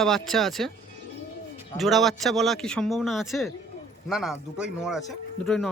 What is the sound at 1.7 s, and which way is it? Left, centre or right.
Speech, centre.